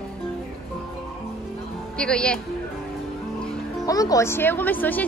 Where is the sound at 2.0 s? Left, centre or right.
Centre.